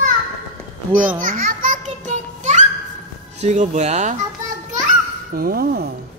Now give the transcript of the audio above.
뭐야? 아빠가 됐다? 이거 뭐야? 아빠가? 어.